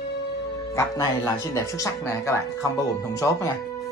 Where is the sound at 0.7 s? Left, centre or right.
Centre.